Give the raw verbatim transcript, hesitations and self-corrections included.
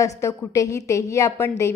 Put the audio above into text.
असतं कुठेही, तेही आपण देवी.